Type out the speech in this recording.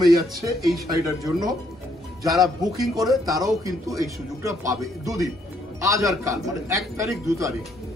যাচ্ছে এই শাড়িটার জন্য। যারা বুকিং করে তারাও কিন্তু এই সুযোগটা পাবে দুদিন, আজ আর কাল, মানে 1 তারিখ 2 তারিখ।